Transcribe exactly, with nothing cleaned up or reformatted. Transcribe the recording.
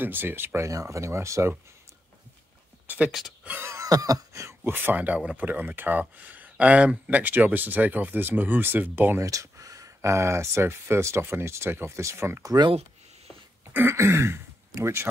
Didn't see it spraying out of anywhere, so it's fixed. We'll find out when I put it on the car. Um, next job is to take off this massive bonnet. Uh, so first off, I need to take off this front grille, which